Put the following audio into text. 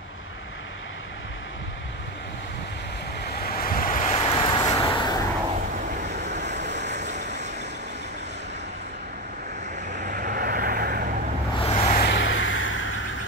(no speech)